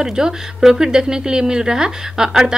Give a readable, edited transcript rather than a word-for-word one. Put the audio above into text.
जो प्रॉफिट देखने के लिए मिल रहा है।